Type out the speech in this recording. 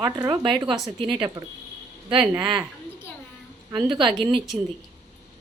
Water బయటకు వస్తుంది తినేటప్పుడు, అర్థమైందా? అందుకు ఆ గిన్నె ఇచ్చింది.